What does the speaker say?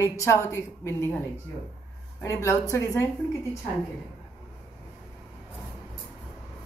इच्छा होती बिंदी घालायची. हो. आणि ब्लाऊजचं डिझाईन पण किती छान केलं.